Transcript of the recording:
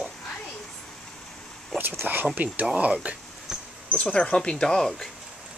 Nice. What's with the humping dog? What's with our humping dog?